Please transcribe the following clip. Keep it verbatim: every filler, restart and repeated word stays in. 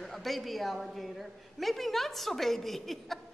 A baby alligator. Maybe not so baby.